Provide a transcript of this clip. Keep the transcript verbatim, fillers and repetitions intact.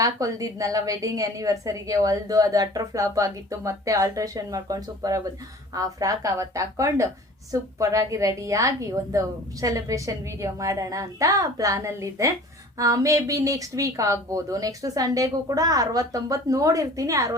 Frock ಹೊಲ್ದಿದ್ನಲ್ಲ wedding ಆ್ಯನಿವರ್ಸರಿಗೆ ಹೊಲ್ದು, ಅದು ಅಟ್ರ್ flap ಆಗಿತ್ತು. ಮತ್ತೆ ಆಲ್ಟ್ರೇಷನ್ ಮಾಡ್ಕೊಂಡು ಸೂಪರಾಗಿ ಬಂದು ಆ ಫ್ರಾಕ್ ಅವತ್ತು ಹಾಕ್ಕೊಂಡು ಸೂಪರಾಗಿ ರೆಡಿಯಾಗಿ ಒಂದು ಸೆಲೆಬ್ರೇಷನ್ ವಿಡಿಯೋ ಮಾಡೋಣ ಅಂತ ಪ್ಲಾನಲ್ಲಿದ್ದೆ. May be next week ಆಗ್ಬೋದು. ನೆಕ್ಸ್ಟ್ ಸಂಡೇಗೂ ಕೂಡ ಅರವತ್ತೊಂಬತ್ತು ನೋಡಿರ್ತೀನಿ. ಅರವತ್ತು.